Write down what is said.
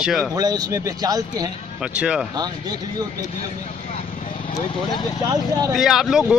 अच्छा। घोड़ा इसमें बेचाल के हैं। अच्छा। हाँ, देख लियो वीडियो में, वही घोड़े बेचाल से आ रहे हैं। ये आप लोग।